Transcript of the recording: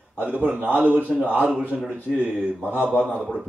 அதுக்கப்புறம் 4 வருஷங்கள் 6 வருஷம் கழிச்சு மகாபாரதம், அதை கூட.